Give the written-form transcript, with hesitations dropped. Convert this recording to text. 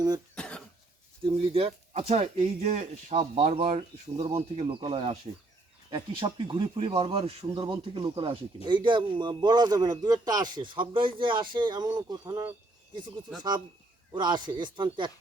Team leader. আচ্ছা, এই যে সাপ বারবার সুন্দরবন থেকে লোকালয়ে আসে, একই সাপ কি ঘুরে ফিরে বারবার সুন্দরবন থেকে লোকালয়ে আসে কিনা? এইটা বলা যাবে না, দু একটা আসে, সবটাই যে আসে এমন কথা না, কিছু কিছু সাপ ওরা আসে স্থান ত্যাগ।